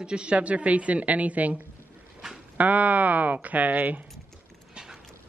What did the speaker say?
It just shoves her face in anything. Oh, okay.